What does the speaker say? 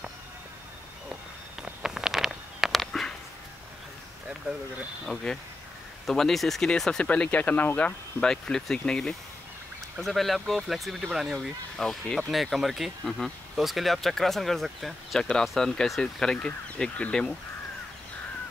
पैर दर्द हो रहा है। ओके, तो मनीष, इसके लिए सबसे पहले क्या करना होगा बैक फ्लिप सीखने के लिए? सबसे पहले आपको फ्लेक्सिबिलिटी बढ़ानी होगी। ओके। अपने कमर की। तो उसके लिए आप चक्रासन कर सकते हैं। चक्रासन कैसे करेंगे, एक डेमो।